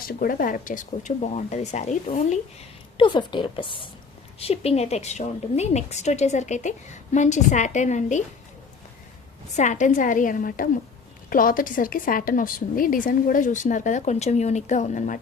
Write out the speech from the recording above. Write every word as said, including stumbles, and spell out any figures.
కూడా పేరప్ చేసుకోవచ్చు, బాగుంటుంది sari. Only two fifty rupees, shipping అయితే ఎక్స్ట్రా ఉంటుంది. నెక్స్ట్ వచ్చేసరికి అయితే మంచి సాటన్ అండి, సాటన్ శారీ అనమాట. క్లాత్ వచ్చేసరికి సాటన్ వస్తుంది. డిజైన్ కూడా చూస్తున్నారు కదా, కొంచెం యూనిక్గా ఉందన్నమాట.